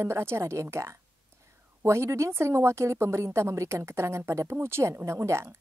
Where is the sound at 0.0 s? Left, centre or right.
Right.